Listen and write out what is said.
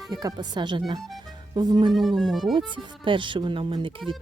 Яка посаджена в минулому році. Вперше вона в мене квітує.